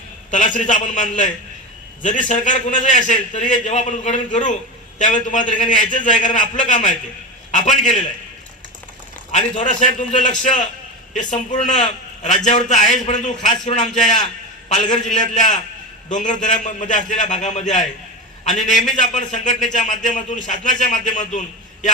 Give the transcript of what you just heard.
तलासरीचं आपण मानलंय. जरी सरकार कोणाचंही असेल तरी जेव्हा आपण उद्घाटन करू त्यावेळी तुम्हाला त्या ठिकाणी यायचंच आहे, कारण आपलं काम आहे ते आपण केलेलं आहे. आणि थोरात साहेब, तुमचं लक्ष हे संपूर्ण राज्यावर तर आहेच, परंतु खास करून आमच्या या पालघर जिल्ह्यातल्या डोंगर दऱ्यामध्ये असलेल्या भागामध्ये आहे. आणि नेहमीच आपण संघटनेच्या माध्यमातून, शासनाच्या माध्यमातून या.